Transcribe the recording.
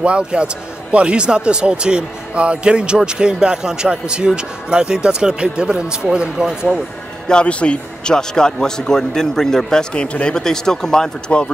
Wildcats, but he's not this whole team. Getting George King back on track was huge, and I think that's going to pay dividends for them going forward. Yeah, obviously, Josh Scott and Wesley Gordon didn't bring their best game today, but they still combined for 12